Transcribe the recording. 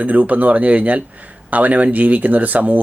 Group എന്ന് പറഞ്ഞു കഴിഞ്ഞാൽ അവനവൻ ജീവിക്കുന്നൊരു സമൂഹം.